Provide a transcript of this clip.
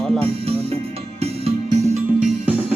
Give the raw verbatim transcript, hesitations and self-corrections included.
อลำนะครับเนาะ